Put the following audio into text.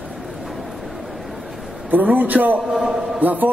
Pronuncio la.